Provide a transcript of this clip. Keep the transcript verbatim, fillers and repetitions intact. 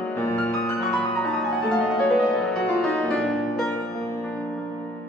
(no speech)